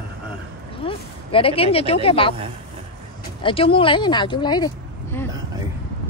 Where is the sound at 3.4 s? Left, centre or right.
Centre.